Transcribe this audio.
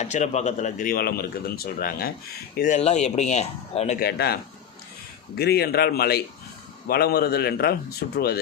அச்சரப்பாக்கத்தில் கிரிவலம் இருக்குதுன்னு சொல்கிறாங்க. இதெல்லாம் எப்படிங்க அப்படின்னு கேட்டால், கிரி என்றால் மலை, வலம் வருதல் என்றால் சுற்றுவது.